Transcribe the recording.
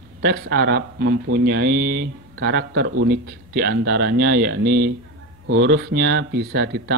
Teks Arab mempunyai karakter unik, diantaranya yakni hurufnya bisa